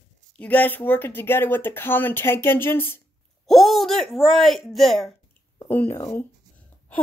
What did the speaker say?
You guys were working together with the common tank engines? Hold it right there. Oh no.